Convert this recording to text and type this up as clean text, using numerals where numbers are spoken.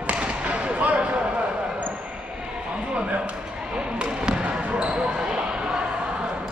防住了没有？